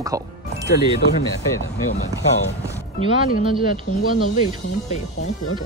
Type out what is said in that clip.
口。这里都是免费的，没有门票哦。女娲陵呢，就在潼关的卫城北黄河中。